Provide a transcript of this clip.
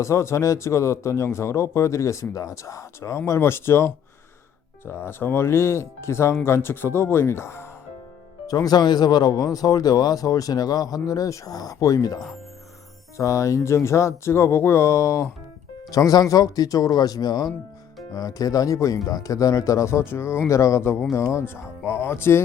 전에 찍어뒀던 영상으로 보여드리겠습니다. 자, 정말 멋있죠? 자, 저 멀리 기상관측소도 보입니다. 정상에서 바라본 서울대와 서울 시내가 한눈에 샥 보입니다. 자, 인증샷 찍어보고요. 정상석 뒤쪽으로 가시면 계단이 보입니다. 계단을 따라서 쭉 내려가다 보면 자, 멋진